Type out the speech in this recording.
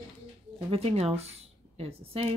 Everything else is the same.